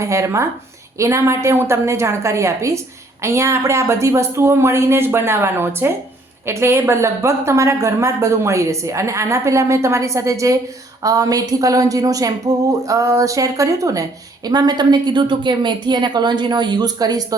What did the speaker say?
હેરમાં, એના માટે હું તમને જાણકારી આપીશ. અહીંયા આપણે આ બધી વસ્તુઓ મળીને જ બનાવવાનો છે, એટલે એ લગભગ તમારા ઘરમાં જ બધું મળી રહેશે. અને આના પહેલાં મેં તમારી સાથે જે મેથી કલોંજીનું શેમ્પૂ શેર કર્યું હતું ને, એમાં મેં તમને કીધું હતું કે મેથી અને કલોંજીનો યુઝ કરીશ તો.